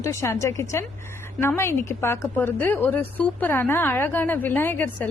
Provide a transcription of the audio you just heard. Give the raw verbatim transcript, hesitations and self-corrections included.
To Shanza kitchen. நம்ம இன்னைக்கு பார்க்க போகிறது ஒரு சூப்பரான அழகான விநாயகர் சிலை.